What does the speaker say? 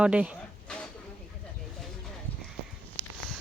De.